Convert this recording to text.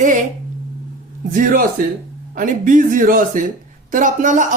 A zero असेल आणि बी zero असेल, तर आपणाला.